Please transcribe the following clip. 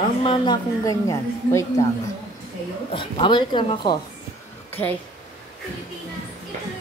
Tama na akong ganyan. Wait lang. Babalik lang ako. Okay.